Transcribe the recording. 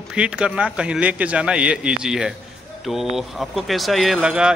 Fit करना, कहीं लेके जाना ये इजी है। तो आपको कैसा ये लगा?